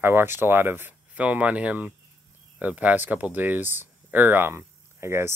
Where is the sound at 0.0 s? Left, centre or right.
Right.